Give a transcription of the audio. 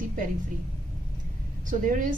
The periphery. So there is